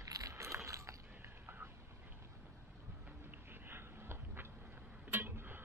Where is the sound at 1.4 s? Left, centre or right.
Right.